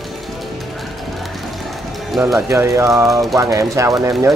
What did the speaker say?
Nên là chơi qua ngày hôm sau anh em nhớ.